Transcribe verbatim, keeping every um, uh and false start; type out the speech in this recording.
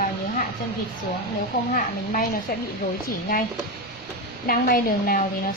Nhớ hạ chân vịt xuống, nếu không hạ mình may nó sẽ bị rối chỉ ngay. Đang may đường nào thì nó